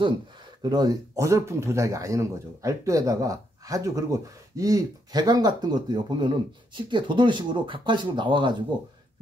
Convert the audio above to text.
그런 어설픈 도자기가 아니는 거죠. 알도에다가 아주, 그리고 이 개강 같은 것도요, 보면은 쉽게 도돌식으로 각화식으로 나와가지고.